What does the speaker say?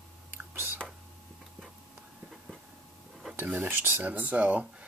Oops. Diminished 7. So